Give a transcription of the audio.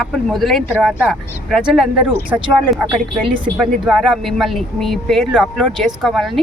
యాప్లు మొదలైన తర్వాత ప్రజలందరూ సచివాలయం అక్కడికి వెళ్లి సిబ్బంది ద్వారా మిమ్మల్ని మీ పేర్లు అప్లోడ్ చేసుకోవాలని.